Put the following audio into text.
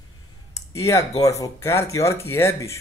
E agora? Falou, cara, que hora que é, bicho?